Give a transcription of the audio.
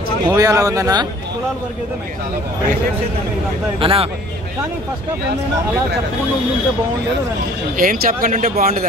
Movie ఎలా ఉందన్నా? అన్నా కానీ ఫస్ట్ హాఫ్ ఏమైనా అలా చెప్పకుండా ఉండుంటే బాగుండేది అని అనిపించింది. ఏం చెప్పకుండా ఉంటే బాగుండేది.